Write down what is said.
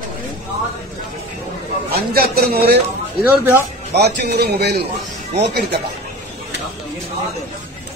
5 അത്ര 100, 20 രൂപ. ബാക്കി 100, മൊബൈൽ 100. നോക്കിയെടുക്കണ്ട.